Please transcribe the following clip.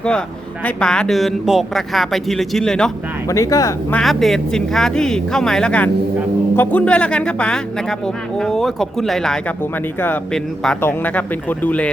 ก็ให้ป๋าเดินบอกราคาไปทีละชิ้นเลยเนาะ ได้ วันนี้ก็มาอัปเดตสินค้าที่เข้าใหม่แล้วกัน ครับผม ขอบคุณด้วยแล้วกันครับป๋านะครับผมโอ้ยขอบคุณหลาย ๆ ครับผมอันนี้ก็เป็นป๋าตองนะครับเป็นคนดูแล